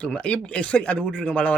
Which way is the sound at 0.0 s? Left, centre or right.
Left.